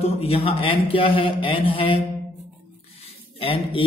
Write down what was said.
तो यहाँ n क्या है, n है Na।